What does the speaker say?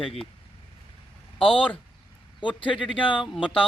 ہیگی۔ اور اوتھے جیہڑیاں ماتاواں۔